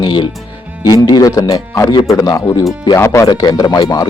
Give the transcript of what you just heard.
ഇന്ത്യയിലെ തന്നെ അറിയപ്പെടുന്ന ഒരു വ്യാപാര കേന്ദ്രമായി മാറി.